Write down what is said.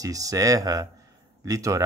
Serra, litoral.